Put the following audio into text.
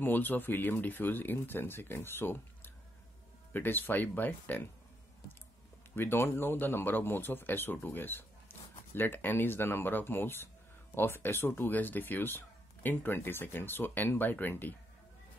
Moles of helium diffuse in 10 seconds. So it is 5 by 10. We don't know the number of moles of SO2 gas. Let N is the number of moles of SO2 gas diffuse in 20 seconds. So N by 20.